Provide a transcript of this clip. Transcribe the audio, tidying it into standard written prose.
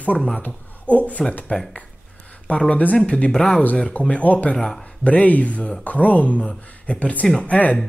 Formato o Flatpak. Parlo ad esempio di browser come Opera, Brave, Chrome e persino Edge.